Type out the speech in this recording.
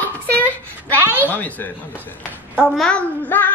Mommy said, Mommy said. Oh, Mom.